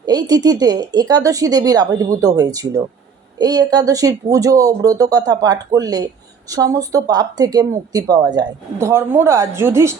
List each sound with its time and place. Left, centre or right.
0.0 s speech: centre